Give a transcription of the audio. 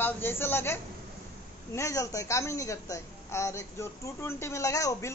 जैसे लगे नहीं जलता है, काम ही नहीं करता है। और एक जो 220 में लगा है वो बिल्कुल।